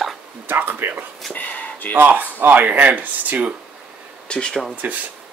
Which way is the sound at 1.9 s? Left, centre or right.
Right.